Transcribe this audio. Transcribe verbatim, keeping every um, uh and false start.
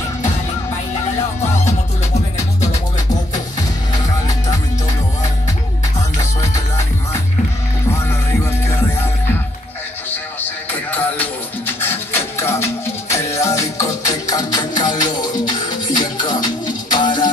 Dale, baila lo loco. Como tú lo mueves en el mundo, lo mueve poco. Calentamiento global, anda suelto el animal, mano arriba el que es real. Esto se va a hacer. Qué calor, qué ca, en la discoteca, qué calor. Y acá, para.